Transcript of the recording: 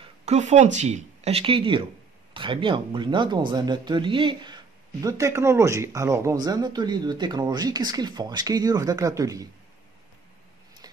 Que font-ils? اش كيديروا؟ Très bien, قلنا dans un atelier de technologie. Alors, dans un atelier de technologie, qu'est-ce qu'ils font? اش كيديروا في داك l'atelier?